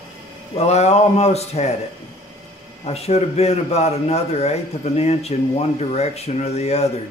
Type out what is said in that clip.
Well, I almost had it. I should have been about another eighth of an inch in one direction or the other.